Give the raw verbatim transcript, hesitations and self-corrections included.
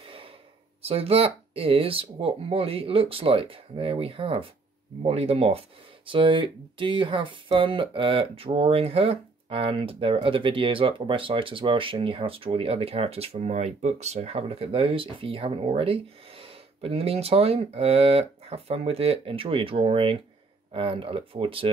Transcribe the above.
So that is what Molly looks like. There we have Molly the Moth. So do have fun uh, drawing her, and there are other videos up on my site as well showing you how to draw the other characters from my books, so have a look at those if you haven't already. But in the meantime, uh, have fun with it, enjoy your drawing, and I look forward to